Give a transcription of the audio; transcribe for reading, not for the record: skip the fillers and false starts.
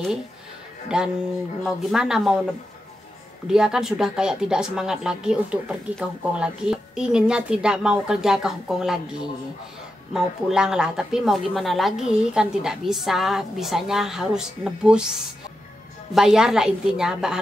Dan mau gimana, dia kan sudah kayak tidak semangat lagi untuk pergi ke Hong Kong lagi. Inginnya tidak mau kerja ke Hong Kong lagi, mau pulang lah. Tapi mau gimana lagi, kan tidak bisa. Bisanya harus nebus, bayar lah intinya.